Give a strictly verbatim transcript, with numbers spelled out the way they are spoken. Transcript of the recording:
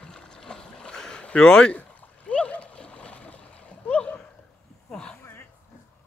You alright?